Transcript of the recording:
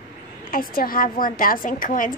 I still have 1,000 coins.